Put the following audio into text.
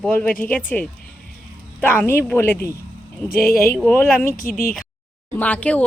বলবে, ঠিক আছে? তো আমি বলে দিই যে এই ওল আমি কি দিই মাকে।